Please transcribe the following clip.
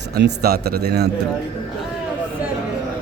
ಅನಿಸ್ತಾ ಆ ಥರದ್ದು ಏನಾದರೂ?